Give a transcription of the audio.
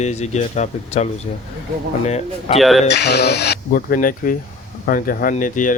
બે જગ્યાએ ટ્રાફિક ચાલુ છે અને ત્યારે ખાણા ગોઠવી નાખવી, કારણ કે હાનની તૈયારી.